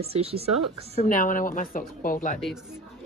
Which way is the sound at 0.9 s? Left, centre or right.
Left.